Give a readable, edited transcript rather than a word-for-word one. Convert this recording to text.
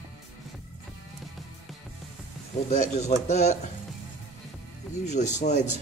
Hold that just like that. It usually slides